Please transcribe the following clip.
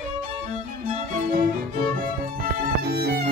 (no speech)